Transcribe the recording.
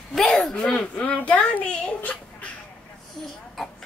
Daddy.